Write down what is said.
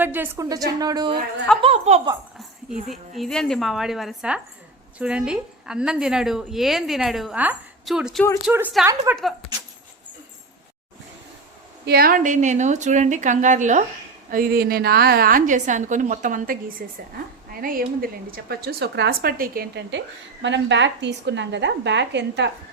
చేసుకుంటా చిన్నోడు. అబ్బో అబ్బో అబ్బో, ఇది అండి మా వాడి వరస. చూడండి, అన్నం తినడు, ఏం తినడు. చూడు చూడు చూడు, స్టాండ్ పట్టుకో. ఏమండి, నేను చూడండి కంగారులో ఇది నేను ఆన్ చేశాను అనుకొని మొత్తం అంతా గీసేసా. అయినా ఏముందిలేండి, చెప్పచ్చు. సో క్రాస్ పట్టీకి ఏంటంటే మనం బ్యాక్ తీసుకున్నాం కదా, బ్యాక్ ఎంత